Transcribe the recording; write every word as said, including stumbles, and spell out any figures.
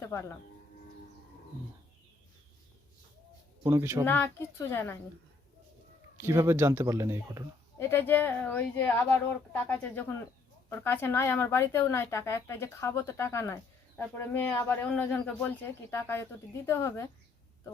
পারলাম। কোনো কিছু না, কিচ্ছু জানায়নি। কিভাবে জানতে পারলেন এই ঘটনা? এটা যে ওই যে আবার ওর টাকা যে যখন ওর কাছে নাই, আমার বাড়িতেও নাই টাকা, একটা যে খাবো তো টাকা নাই। তারপরে মেয়ে আবার অন্যজনকে বলছে কি টাকা এতটি দিতে হবে। তো।